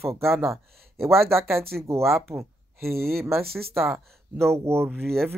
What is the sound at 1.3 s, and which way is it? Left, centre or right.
Speech, right.